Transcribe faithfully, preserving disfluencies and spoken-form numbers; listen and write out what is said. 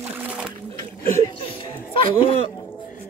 Koko.